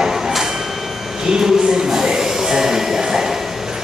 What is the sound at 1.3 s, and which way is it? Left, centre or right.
Speech, centre.